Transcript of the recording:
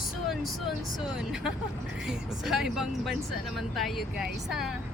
Soon, soon, soon. Sa ibang bansa naman tayo, guys, ha?